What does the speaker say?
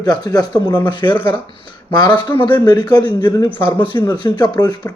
जास्तीत जास्त मुलांना शेअर करा. महाराष्ट्रामध्ये medical, engineering, pharmacy, नर्सिंगच्या प्रवेश.